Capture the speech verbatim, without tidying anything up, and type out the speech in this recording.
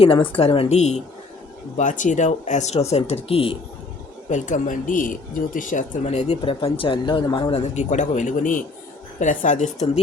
నమస్కారం అండి. బాచీరావు ఆస్ట్రో సెంటర్కి welcome అండి. జ్యోతిష్ శాస్త్రం అనేది ప్రపంచంలో మానవులందరికీ కూడా ఒక వెలుగుని ప్రసాదిస్తుంది.